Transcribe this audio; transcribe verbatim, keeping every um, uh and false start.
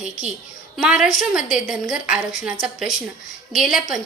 की महाराष्ट्रामध्ये धनगर आरक्षणाचा प्रश्न गेल्या.